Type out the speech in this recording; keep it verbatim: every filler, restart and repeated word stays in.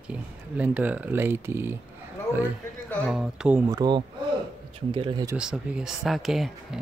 Landlady의 어, 도움으로 중개를 해줘서 되게 싸게.